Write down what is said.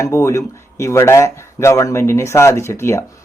പോലും ഇവിടെ ഗവൺമെന്റിന് സാധിച്ചിട്ടില്ല.